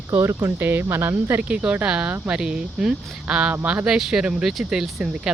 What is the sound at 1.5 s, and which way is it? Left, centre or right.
Speech, right.